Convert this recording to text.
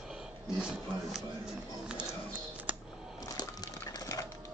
Meet the firefighter in Palmer's house.